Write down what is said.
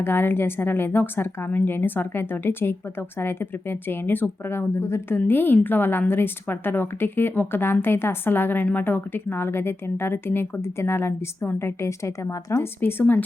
గారెలు చేశారా లేదో ఒకసారి కామెంట్ చేయండి. సొరకాయ తోటి చేయకపోతే ఒకసారి అయితే ప్రిపేర్ చేయండి, సూపర్గా కుదురుతుంది. ఇంట్లో వాళ్ళందరూ ఇష్టపడతారు. ఒకటికి ఒక దాంతో అయితే అస్సలు ఆగరనమాట. ఒకటికి నాలుగు అయితే తింటారు. తినే కొద్ది తినాలనిపిస్తూ ఉంటాయి. టేస్ట్ అయితే మాత్రం. రెసిపీస్ మన.